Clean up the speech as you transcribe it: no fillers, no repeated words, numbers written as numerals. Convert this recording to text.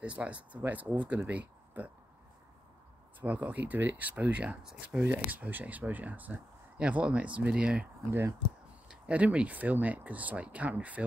It's like the way it's always going to be. But that's why I've got to keep doing exposure. It's exposure, exposure, exposure. So yeah, I thought I'd make this video, and yeah, I didn't really film it because it's like you can't really film.